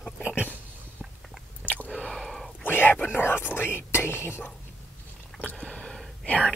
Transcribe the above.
We have a North League team here in